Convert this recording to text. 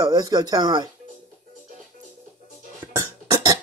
Let's go, turn right.